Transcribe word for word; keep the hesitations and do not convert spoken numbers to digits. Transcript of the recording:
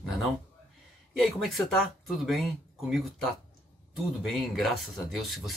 Não é não? E aí, como é que você tá? Tudo bem? Comigo tá tudo bem, graças a Deus. Se você